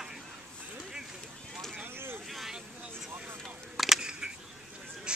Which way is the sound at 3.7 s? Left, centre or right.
Centre.